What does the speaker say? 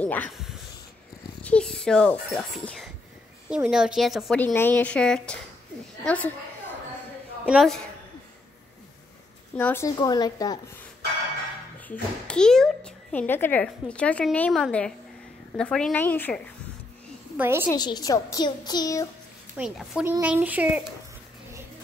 Yeah. She's so fluffy. Even though she has a 49er shirt. Now she's going like that. She's cute. And look at her. It shows her name on there. On the 49er shirt. But isn't she so cute too? Wearing that 49er shirt.